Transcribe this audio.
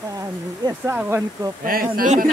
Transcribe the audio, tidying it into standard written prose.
पानी ए सावनको पानी।